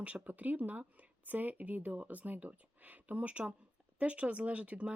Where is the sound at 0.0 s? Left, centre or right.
Right.